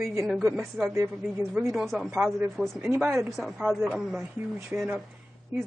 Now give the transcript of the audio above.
Getting a good message out there for vegans, really doing something positive for some anybody to do something positive, I'm a huge fan of. He's